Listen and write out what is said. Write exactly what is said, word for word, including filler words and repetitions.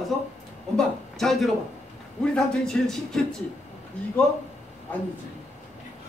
와서 엄마 잘 들어봐. 우리 삼촌이 제일 싫겠지. 이거 아니지.